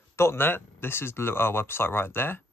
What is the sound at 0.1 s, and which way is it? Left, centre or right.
Speech, left.